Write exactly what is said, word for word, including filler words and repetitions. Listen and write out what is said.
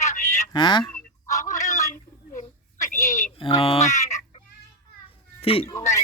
ฮะ อ๋อคนอื่นคนอื่นคนอื่น อ๋อ คนมาน่ะ ที่